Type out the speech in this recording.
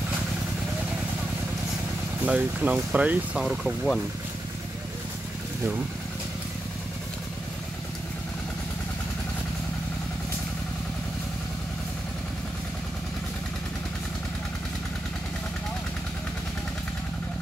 នៅក្នុងព្រៃសង្ឃរុក្ខវ័នញោម។